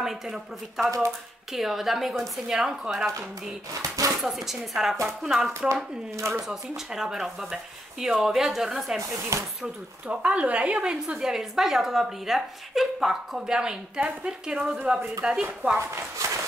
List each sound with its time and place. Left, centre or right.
0.0 s speech: centre
4.2 s speech: centre
6.1 s speech: right
6.4 s speech: centre
9.3 s speech: right
10.0 s speech: centre
11.1 s speech: centre
15.9 s speech: right